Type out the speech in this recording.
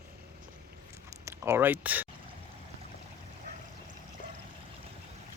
Alright.